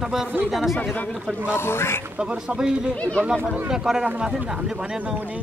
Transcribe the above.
तपाईँहरूको एकजना सर यतातिर फर्किनु भएको थियो, तपाईँहरू सबैले गल्ला परेर पुरा कराइराख्नु भएको थियो नि त, हामीले भने नहुने।